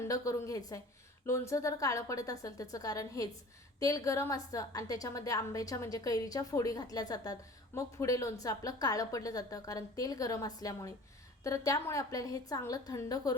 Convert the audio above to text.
थंड करून घ्यायचं आहे. लोणचं जर काळं पडत असेल त्याचं कारण हेच, तेल गरम असतं आणि त्याच्यामध्ये आंब्याच्या म्हणजे कैरीच्या फोडी घातल्या जातात, मग पुढे लोणचं आपलं काळं पडलं जातं कारण तेल गरम असल्यामुळे. तर त्यामुळे आपल्याला हे चांगलं थंड करून.